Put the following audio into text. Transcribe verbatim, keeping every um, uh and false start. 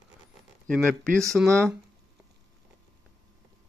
И написано.